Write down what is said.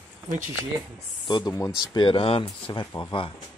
Antigermes. Todo mundo esperando. Você vai provar?